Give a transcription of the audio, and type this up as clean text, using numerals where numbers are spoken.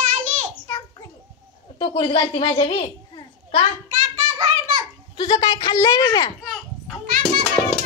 टोकरीत घालती माझ्या बी का? तुझं काय खाल्लंय बी म्या?